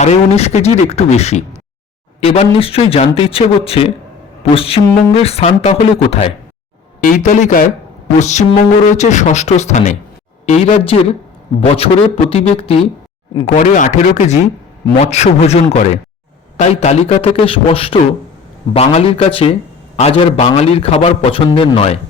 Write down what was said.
19.5 কেজির একটু বেশি। এবার নিশ্চয়ই জানতে ইচ্ছে করছে পশ্চিমবঙ্গের স্থান তাহলে কোথায়? এই তালিকায় পশ্চিমবঙ্গ রয়েছে ষষ্ঠ স্থানে। এই রাজ্যের বছরে প্রতি ব্যক্তি গড়ে 18 কেজি মৎস্য ভোজন করে। তাই তালিকা থেকে স্পষ্ট, বাঙালির কাছে আজ আর বাঙালির খাবার পছন্দের নয়।